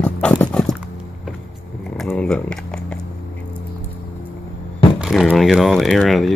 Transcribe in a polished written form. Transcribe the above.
All done. Here we want to get all the air out of these.